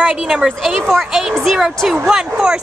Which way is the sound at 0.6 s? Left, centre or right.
Centre.